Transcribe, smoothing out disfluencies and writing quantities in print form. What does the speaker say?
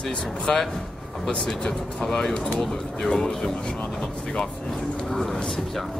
Ils sont prêts. Après, c'est qu'il y a tout le travail autour de vidéos, de machins, d'identité graphique et tout. C'est bien.